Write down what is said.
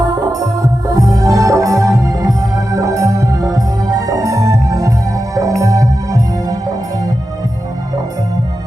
(no speech)